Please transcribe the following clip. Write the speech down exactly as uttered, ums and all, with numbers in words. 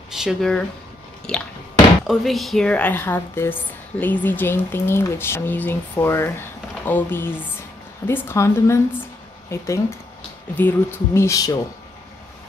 Sugar, yeah. Over here I have this Lazy Jane thingy, which I'm using for all these, are these condiments, I think. Virutubisho.